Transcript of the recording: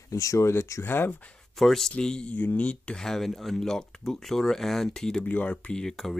Ensure that you have. Firstly, you need to have an unlocked bootloader and TWRP recovery.